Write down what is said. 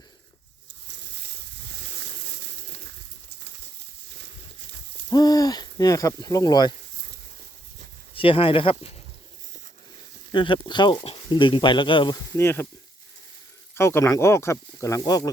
เนี่ยครับร่องรอย เสียหายแล้วครับ นะครับ เข้าดึงไปแล้วก็เนี่ยครับ เข้ากำลังออกครับกำลังออกแล้ว